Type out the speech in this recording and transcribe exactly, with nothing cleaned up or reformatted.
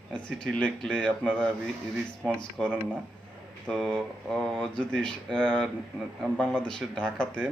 চিঠি লিখলে আপনারা রেসপন্স করেন না। তো যদি বাংলাদেশের ঢাকাতে।